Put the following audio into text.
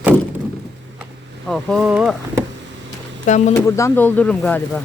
Oho. Ben bunu buradan doldururum galiba.